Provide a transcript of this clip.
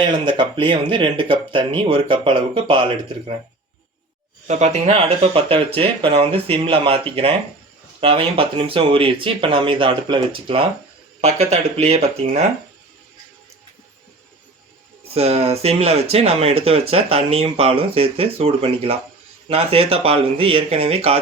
இந்த கப்லேயே வந்து 2 கப் தண்ணி, 1 கப் அளவுக்கு பால் எடுத்துருக்கிறேன். இப்போ பார்த்தீங்கன்னா அடுப்பை பற்ற வச்சு இப்போ நான் வந்து சிம்மில் மாற்றிக்கிறேன். ரவையும் 10 நிமிஷம் ஊறிடுச்சு. இப்போ நம்ம இதை அடுப்பில் வச்சுக்கலாம். பக்கத்து அடுப்புலேயே பார்த்தீங்கன்னா சிம்மில் வச்சு நம்ம எடுத்து வச்ச தண்ணியும் பாலும் சேர்த்து சூடு பண்ணிக்கலாம். நான் சேர்த்த பால் வந்து ஏற்கனவே.